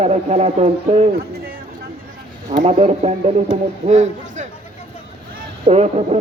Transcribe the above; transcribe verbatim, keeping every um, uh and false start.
খেলা চলছে। আমাদের প্যান্ডেল ইতিমধ্যে।